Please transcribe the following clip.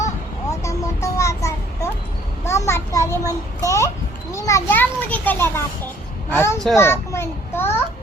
मोठा मोठा वाघ असतो. मग म्हातारी म्हणते, मी माझ्या मुलीकडे राहते. मग वाघ म्हणतो.